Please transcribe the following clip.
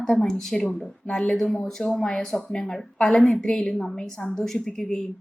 മനുഷ്യരുണ്ടോ? നല്ലതും മോശവുമായ സ്വപ്നങ്ങൾ പല നിദ്രയിലും നമ്മെ സന്തോഷിപ്പിക്കുകയും.